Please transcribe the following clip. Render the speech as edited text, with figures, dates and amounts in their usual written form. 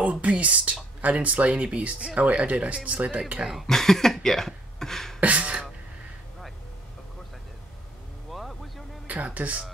Beast. I didn't slay any beasts. Oh wait, I did. I slayed that cow. Yeah. Right. Of course I did. What was your name again? God, this.